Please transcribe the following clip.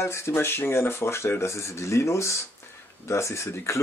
Die möchte ich Ihnen gerne vorstellen, das ist die Linus, das ist die